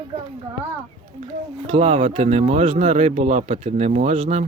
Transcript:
Плавати не можна, рибу лапати не можна.